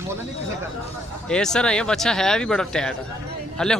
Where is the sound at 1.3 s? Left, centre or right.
Centre.